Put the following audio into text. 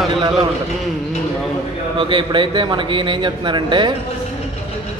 జిల్లాలో ఉంటుంది. అవును. ఓకే, ఇప్పుడైతే మనకి ఈయన ఏం చెప్తున్నారంటే